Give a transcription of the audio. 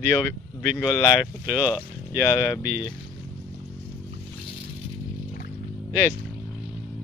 Video Bigo Live tu. Ya lebih. Yes.